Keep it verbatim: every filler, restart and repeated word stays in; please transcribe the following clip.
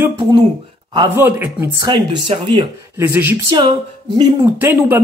Pour nous, Avod et Mitzrayim, de servir les Égyptiens, Mimutenu.